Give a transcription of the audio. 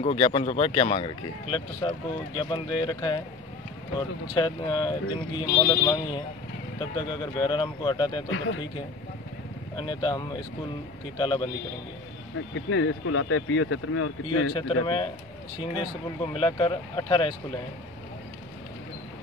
को ज्ञापन सौंपा, क्या मांग रखी है? कलेक्टर साहब को ज्ञापन दे रखा है और 6 दिन की मोहलत मांगी है। तब तक अगर भैराराम को हटाते हैं तो ठीक है, अन्यथा हम स्कूल की तालाबंदी करेंगे। कितने स्कूल आते हैं पीओ क्षेत्र में? और कितने पीओ क्षेत्र में सीनियर स्कूल को मिलाकर 18 स्कूल हैं।